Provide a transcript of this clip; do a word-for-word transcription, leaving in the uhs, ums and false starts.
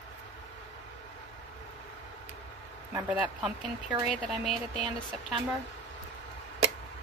Remember that pumpkin puree that I made at the end of September?